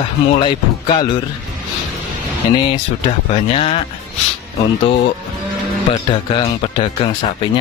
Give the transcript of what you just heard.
Mulai buka lur. Ini sudah banyak untuk pedagang-pedagang sapinya.